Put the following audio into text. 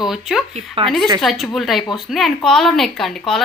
And ఇది stretchable type వస్తుంది. And collar neck అండి, కాలర్.